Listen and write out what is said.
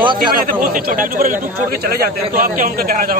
इसी वजह से बहुत से छोटे यूट्यूबर यूट्यूब छोड़ के चले जाते हैं, तो आप क्या उनका कहना चाहोगे?